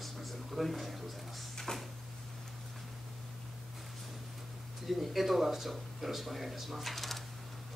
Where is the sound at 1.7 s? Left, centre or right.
Centre.